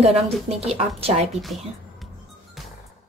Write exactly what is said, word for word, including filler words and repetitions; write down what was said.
गर्म जितनी कि आप चाय पीते हैं।